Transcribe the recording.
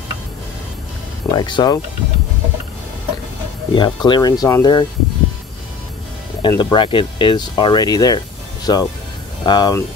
Like so. You have clearance on there, and the bracket is already there. So